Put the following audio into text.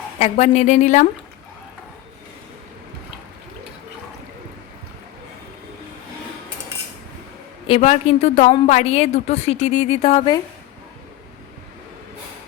একবার নেড়ে নিলাম। এবার কিন্তু দম বাড়িয়ে দুটো সিটি দিয়ে দিতে হবে।